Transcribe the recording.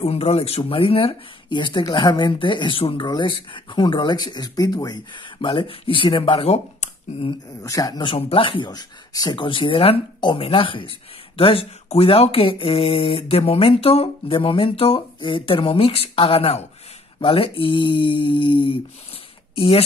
Un Rolex Submariner y este claramente es un Rolex Speedway, ¿vale? Y sin embargo, o sea, no son plagios, se consideran homenajes. Entonces, cuidado que de momento, Thermomix ha ganado, ¿vale? Y